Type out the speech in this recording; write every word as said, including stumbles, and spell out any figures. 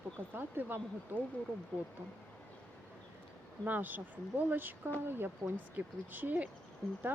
Показати вам готову роботу. Наша футболочка, японські ключі та.